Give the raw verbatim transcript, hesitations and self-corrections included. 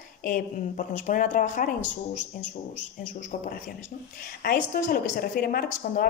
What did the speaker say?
eh, porque nos ponen a trabajar en sus, en sus, en sus corporaciones, ¿no? A esto es a lo que se refiere Marx cuando